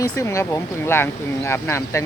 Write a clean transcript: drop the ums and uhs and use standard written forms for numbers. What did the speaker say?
ซึมครับผมเพิ่งล้างเพิ่งอาบน้ำแต่ง